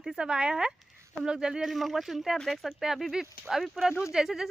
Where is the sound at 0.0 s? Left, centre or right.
Centre.